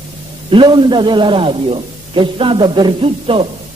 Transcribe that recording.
L'onda della radio, che è stata per tutto.